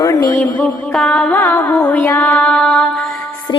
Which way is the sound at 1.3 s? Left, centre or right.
Left.